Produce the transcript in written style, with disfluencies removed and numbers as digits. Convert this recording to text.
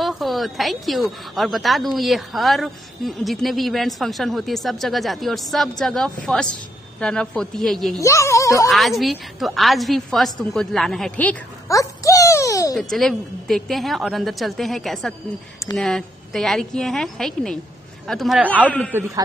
ओहो, thank you. और बता दूं, ये हर जितने भी इवेंट्स फंक्शन होती है सब जगह जाती है और सब जगह first run up होती है यही। तो आज भी फर्स्ट तुमको लाना है, ठीक? ओके। तो चलिए देखते हैं और अंदर चलते हैं, कैसा तैयारी किए हैं, है कि नहीं। और तुम्हारा आउटलुक तो दिखा।